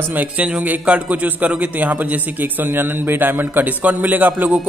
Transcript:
में एक्सचेंज होंगे। एक कार्ड को चूज करोगे तो यहाँ पर जैसे कि 199 डायमंड का डिस्काउंट मिलेगा आप लोगों को।